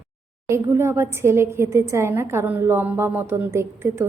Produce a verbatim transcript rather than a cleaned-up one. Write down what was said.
এগুলো আবার ছেলে খেতে চায় না, কারণ লম্বা মতন দেখতে তো।